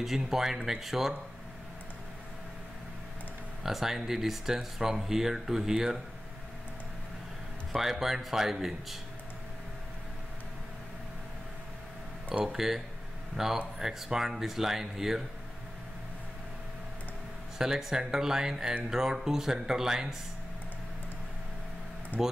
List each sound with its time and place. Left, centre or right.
0.0 s speech: centre
3.6 s speech: centre
7.7 s speech: centre
12.5 s speech: centre
17.6 s speech: centre
22.2 s speech: right